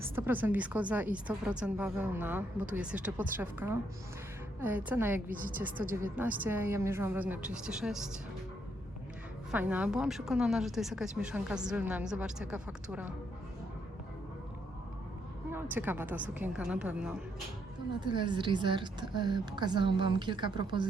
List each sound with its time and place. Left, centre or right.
0.0 s a woman's voice: centre
4.9 s a woman's voice: centre
5.3 s a woman's voice: right
5.9 s a woman's voice: centre
9.5 s a woman's voice: centre
15.5 s a woman's voice: centre
18.0 s a woman's voice: centre